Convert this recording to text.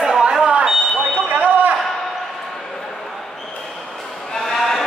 喂，捉人啦喂！